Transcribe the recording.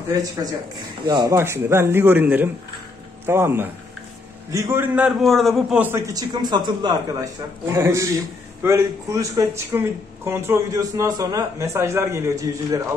Ortaya çıkacak. Ya bak şimdi ben Ligorinlerim. Tamam mı? Ligorinler bu arada bu postaki çıkım satıldı arkadaşlar. Onu duyurayım. Böyle kuluçka çıkım kontrol videosundan sonra mesajlar geliyor civcivlere.